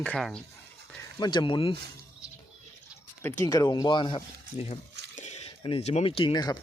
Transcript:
ข้าง มันจะหมุน เป็นกิ่งกระโดงบ่นะครับ นี่ครับ อันนี้จะไม่มีกิ่งนะครับ